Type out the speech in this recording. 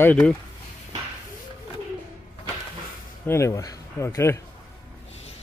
I do. Anyway, okay.